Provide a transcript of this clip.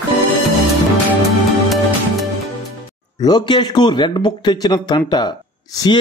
లోకేష్కు red book తెచ్చిన తంట.